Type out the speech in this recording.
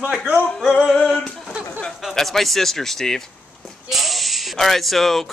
My girlfriend! That's my sister, Steve. Yeah. All right, so.